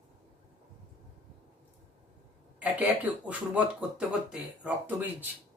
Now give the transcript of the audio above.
একে একে অসুরবধ করতে করতে রক্তবীজ।